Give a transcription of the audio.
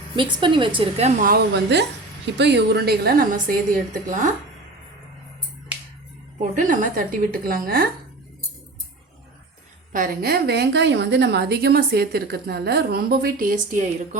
Mix பண்ணி வச்சுருக்க மாவு வந்து இப்போ உருண்டைகளை நம்ம சேர்த்து எடுத்துக்கலாம். போட்டு நம்ம தட்டி விட்டுக்கலாங்க. பாருங்கள், வெங்காயம் வந்து நம்ம அதிகமாக சேர்த்து இருக்கிறதுனால ரொம்பவே டேஸ்டியாக இருக்கும்.